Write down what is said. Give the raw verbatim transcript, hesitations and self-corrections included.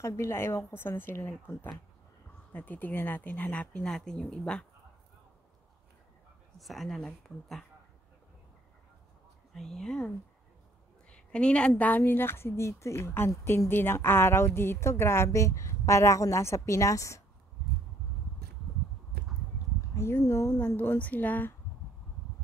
Kabila, ewan ko saan sila nagpunta. Natitignan natin, hanapin natin yung iba. Kung saan na nagpunta. Ayan. Kanina ang dami na kasi dito eh. Ang tindi ng araw dito, grabe. Para ako nasa Pinas. Ayun no, nandoon sila.